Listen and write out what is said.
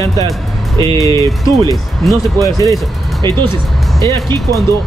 Llantas tubeless, no se puede hacer eso. Entonces, es aquí cuando